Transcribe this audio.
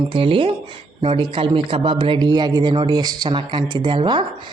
ಅಂತೇಳಿ. ನೋಡಿ, ಕಲ್ಮಿ ಕಬಾಬ್ ರೆಡಿಯಾಗಿದೆ. ನೋಡಿ, ಎಷ್ಟು ಚೆನ್ನಾಗಿ ಕಾಣ್ತಿದೆ ಅಲ್ವಾ?